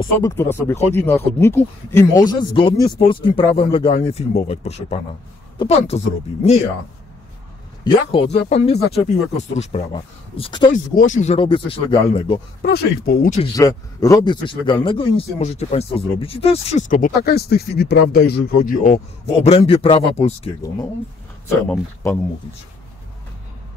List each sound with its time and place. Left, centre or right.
0.0 s speech: centre
7.8 s speech: centre
12.6 s speech: left
13.6 s speech: centre; by 18.9 s left
19.4 s speech: left
21.5 s speech: centre